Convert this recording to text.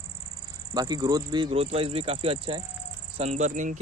बाकी growth wise भी काफ़ी अच्छा है। सनबर्निंग।